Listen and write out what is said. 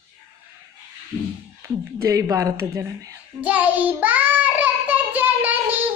ಜೈ Bharat ಜನನಿ. ಜೈ Bharat ಜನನಿ.